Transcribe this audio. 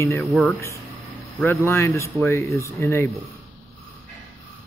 It works. Red line display is enabled.